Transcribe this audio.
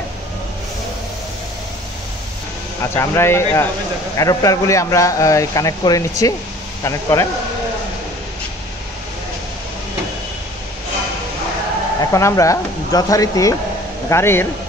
আচ্ছা, আমরা এই অ্যাডাপ্টারগুলি আমরা কানেক্ট করে নিচ্ছি। কানেক্ট করেন। এখন আমরা যথারীতি গাড়ির